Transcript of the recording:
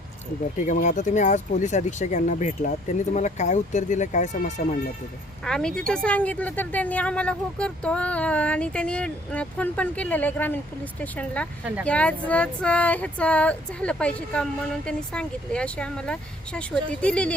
बरं, ठीक आहे. मग आता तुम्ही आज पोलीस अधीक्षक यांना भेटलात, त्यांनी तुम्हाला काय उत्तर दिलं, काय समस्या मांडल्या तिथं? आम्ही तिथं सांगितलं तर त्यांनी आम्हाला हो करतो आणि त्यांनी फोन पण केलेला आहे ग्रामीण पोलीस स्टेशनला की आजच ह्याचं झालं पाहिजे काम म्हणून त्यांनी सांगितले, अशी आम्हाला शाश्वती दिलेली.